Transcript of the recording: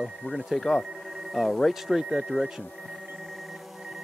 We're going to take off right straight that direction.